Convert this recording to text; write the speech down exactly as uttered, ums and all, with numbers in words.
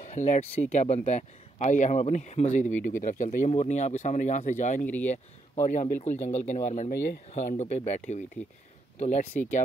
Let's see क्या बनता है। आइए हम अपनी मज़ीद वीडियो की तरफ चलते हैं। ये मोरनी आपके सामने यहाँ से जा ही नहीं रही है और यहाँ बिल्कुल जंगल के एनवायरनमेंट में ये अंडों पे बैठी हुई थी। तो let's see क्या।